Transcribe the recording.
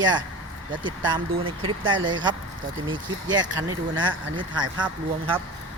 เดี๋ยวติดตามดูในคลิปได้เลยครับ ก็จะมีคลิปแยกคันให้ดูนะฮะ อันนี้ถ่ายภาพรวมครับ